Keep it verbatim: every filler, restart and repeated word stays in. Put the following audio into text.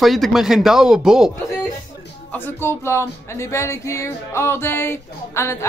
Failliet, ik ben geen Douwe Bob. Precies. Als een koplam. En nu ben ik hier all day aan het.